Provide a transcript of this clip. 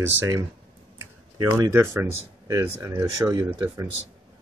The same. The only difference is, and I'll show you the difference.